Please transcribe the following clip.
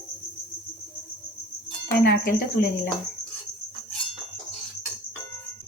তাই নারকেলটা তুলে নিলাম।